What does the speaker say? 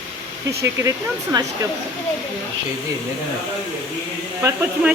Teşekkür etmiyor musun aşkım? Bir şey değil, ne demek? Bak bakayım.